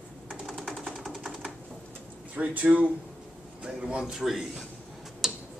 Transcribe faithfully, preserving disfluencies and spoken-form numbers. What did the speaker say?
Three, two, negative one, three.